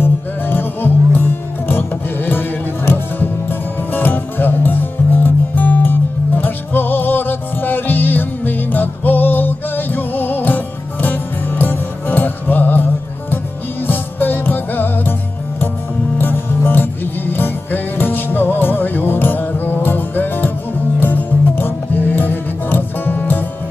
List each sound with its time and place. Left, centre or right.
0.0 s music: left
16.2 s music: left